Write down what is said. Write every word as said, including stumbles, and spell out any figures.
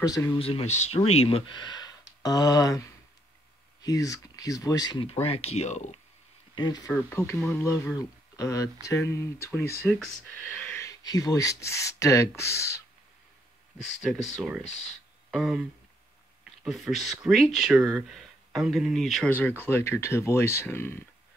Person who's in my stream, uh, he's he's voicing Brachio. And for Pokemon Lover uh ten twenty-six, he voiced Stegs, the Stegosaurus. Um, but for Screecher, I'm gonna need Charizard Collector to voice him.